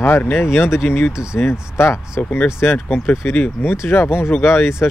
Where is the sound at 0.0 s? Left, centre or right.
Left.